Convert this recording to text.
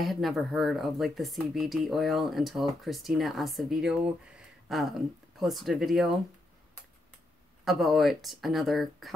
I had never heard of like the CBD oil until Christina Acevedo posted a video about another